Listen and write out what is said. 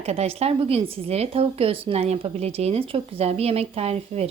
Arkadaşlar, bugün sizlere tavuk göğsünden yapabileceğiniz çok güzel bir yemek tarifi vereceğim.